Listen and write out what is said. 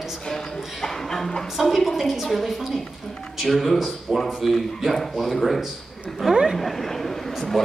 Describe him. Some people think he's really funny. Jerry Lewis, one of the greats. From what